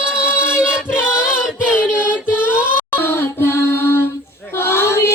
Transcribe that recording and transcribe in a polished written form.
ప్రార్థనతో.